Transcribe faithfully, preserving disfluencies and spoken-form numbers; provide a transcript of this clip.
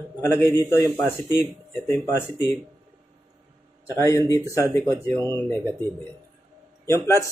Nakalagay dito yung positive. Ito yung positive. Tsaka yung dito sa likod yung negative. Ayan. Yung flat.